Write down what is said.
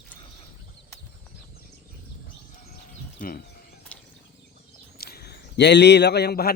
ยายลีแล้วก็ยังบ่ทัน